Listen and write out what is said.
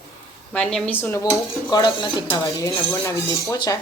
માન્ય મીસુને બહુ કડક નથી ખાવા, એટલે એને બનાવી દઈ પોચા.